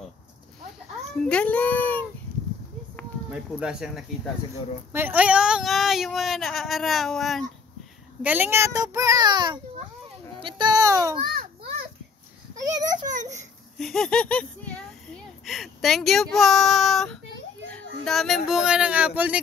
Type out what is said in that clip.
Ang galing. May pula siyang nakita siguro. May, oy, oo nga, yung mga naaarawan. Galing nga to, bra. Ito. Look. Look at this one. Thank you po. Ang daming bunga ng apple ni.